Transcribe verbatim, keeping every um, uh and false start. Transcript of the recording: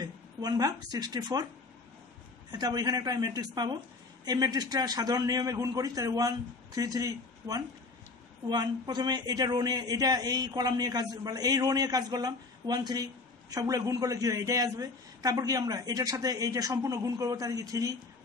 One ভাগ sixty four. তারপর এখানে একটা ম্যাট্রিক্স পাবো। এই ম্যাট্রিক্সটা সাধারণ নিয়মে গুণ করি, তাহলে one three three one one. প্রথমে এটা রো নিয়ে, এটা এই কলাম নিয়ে কাজ, মানে এই রো নিয়ে কাজ করলাম, ওয়ান থ্রি সবগুলো গুণ করলে কি হয়? এটাই আসবে। তারপর কি আমরা এটার সাথে এইটা সম্পূর্ণ গুণ করবো, তাহলে কি থ্রি।